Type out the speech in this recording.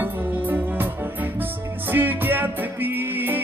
Since you got to be.